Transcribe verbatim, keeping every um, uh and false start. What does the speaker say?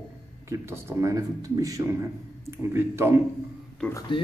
gibt das dann eine Futtermischung und wird dann durch die